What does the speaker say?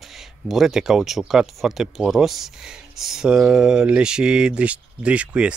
burete cauciucat foarte poros să le și drișcuiesc.